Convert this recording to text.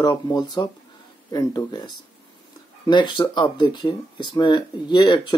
Of moles of N2 gas. Next आप देखिए इसमें ये एक्चुअली।